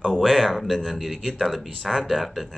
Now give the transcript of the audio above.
aware dengan diri kita, lebih sadar dengan